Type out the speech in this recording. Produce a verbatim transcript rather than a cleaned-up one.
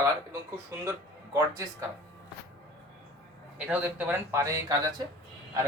Colour এবং খুব সুন্দর গর্জেস কালার। এটাও দেখতে পারেন, পাড়ে কাজ আছে। আর।